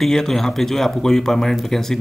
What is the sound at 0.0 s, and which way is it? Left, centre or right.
Speech, centre.